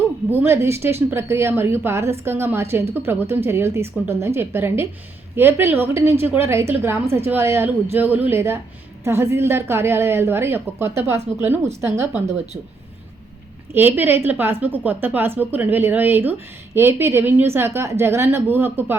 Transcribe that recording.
భూముల రిజిస్ట్రేషన్ ప్రక్రియ మరియు పారదర్శకంగా మార్చేందుకు ప్రభుత్వం చర్యలు తీసుకుంటుందని చెప్పారండి. ఏప్రిల్ 1 నుంచి కూడా రైతులు గ్రామ సచివాలయాలు, ఉద్యోగులు లేదా తహసీల్దార్ కార్యాలయాల ద్వారా ఈ యొక్క కొత్త పాస్బుక్లను ఉచితంగా పొందవచ్చు. ఏపీ రైతుల పాస్బుక్ కొత్త passbook 2025 AP revenue శాఖ జగనన్న భూ హక్కు.